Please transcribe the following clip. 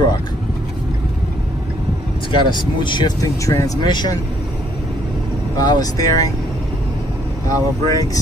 Truck. It's got a smooth shifting transmission, power steering, power brakes.